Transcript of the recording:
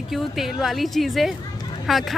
क्यों तेल वाली चीज़ें। हाँ।